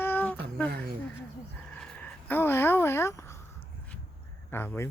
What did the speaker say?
ทำหน้างง เอาแล้วแล้ว ไม่